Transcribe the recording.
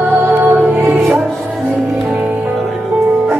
He touched me.